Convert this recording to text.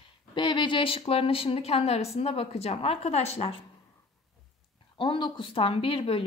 B ve C şıklarını şimdi kendi arasında bakacağım. Arkadaşlar 19'tan 1 bölü